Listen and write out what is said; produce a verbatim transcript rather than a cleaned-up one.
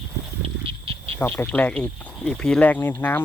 รอบแรกๆอี อี พี แรกนี่น้ำ